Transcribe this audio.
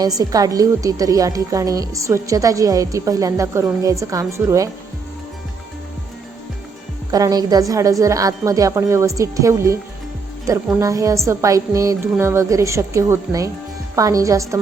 असे काढली होती, तर या ठिकाणी स्वच्छता जी आहे ती पहिल्यांदा करून घ्यायचं काम सुरू आहे, कारण एकदा झाडं जर आतमध्ये आपण व्यवस्थित ठेवली तर पुन्हा हे असं पाईपने धुणं वगैरे शक्य होत नाही, पाणी जास्त.